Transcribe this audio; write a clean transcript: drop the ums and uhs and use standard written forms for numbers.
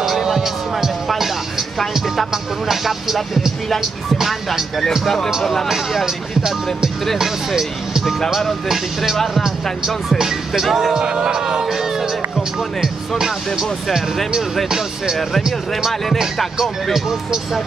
Problema y encima en la espalda. Caen, te tapan con una cápsula, te depilan y se mandan. Calentaste por la media, gritita 33-12 y te clavaron 33 barras hasta entonces. Te dije que no se descompone, son más de voces, remil retose, remil remal en esta compi. Vos sos.